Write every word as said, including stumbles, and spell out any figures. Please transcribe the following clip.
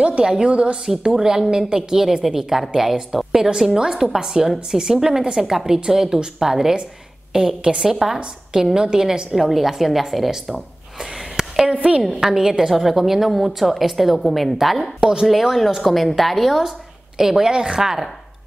Yo te ayudo si tú realmente quieres dedicarte a esto, pero si no es tu pasión, si simplemente es el capricho de tus padres, eh, que sepas que no tienes la obligación de hacer esto. En fin, amiguetes, os recomiendo mucho este documental. Os leo en los comentarios. Eh, voy a dejar